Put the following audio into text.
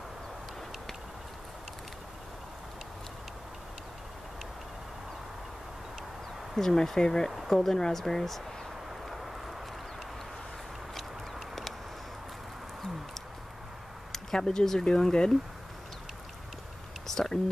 These are my favorite golden raspberries. Cabbages are doing good. Starting